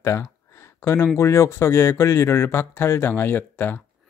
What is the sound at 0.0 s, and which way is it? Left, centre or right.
Speech, left.